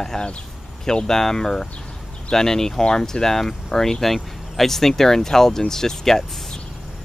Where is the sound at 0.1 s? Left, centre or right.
Centre.